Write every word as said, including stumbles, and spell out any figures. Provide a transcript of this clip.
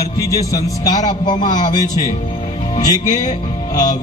ઘરથી જે સંસ્કાર આપવામાં આવે છે, જે કે અ,